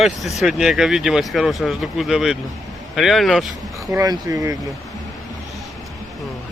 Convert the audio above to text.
Бачите, сьогодні яка видимость хороша, аж докуди видно. Реально аж Францію видно.